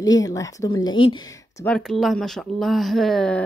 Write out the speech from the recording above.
عليه، الله يحفظه من العين، تبارك الله ما شاء الله.